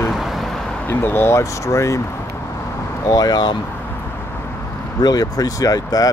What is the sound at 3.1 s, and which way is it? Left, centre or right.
Speech, left.